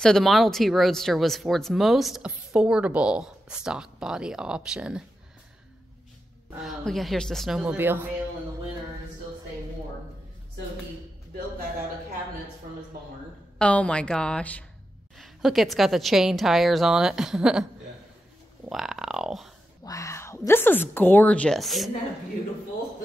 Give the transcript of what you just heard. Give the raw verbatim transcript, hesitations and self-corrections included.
So the Model T Roadster was Ford's most affordable stock body option. Um, Oh yeah, here's the snowmobile. Deliver mail in the winter and still stay warm. So he built that out of cabinets from his barn. Oh my gosh. Look, it's got the chain tires on it. Yeah. Wow. Wow. This is gorgeous. Isn't that beautiful?